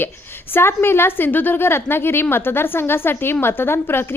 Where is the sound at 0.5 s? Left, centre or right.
Left.